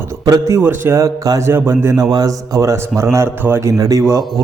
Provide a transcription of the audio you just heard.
ಪ್ರತಿ ವರ್ಷ ಖಾಜಾ ಬಂದೆ ನವಾಜ್ ಅವರ ಸ್ಮರಣಾರ್ಥವಾಗಿ ನಡೆಯುವ.